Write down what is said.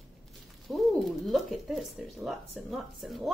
Ooh, look at this. There's lots and lots and